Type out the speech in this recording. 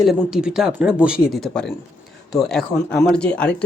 এবং টিপিটা আপনারা বসিয়ে দিতে পারেন। তো এখন আমার যে আরেকটা